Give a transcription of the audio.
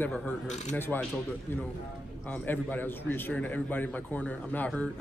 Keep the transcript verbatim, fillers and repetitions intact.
Never hurt, hurt, and that's why I told the, you know, um, everybody. I was reassuring everybody in my corner, I'm not hurt.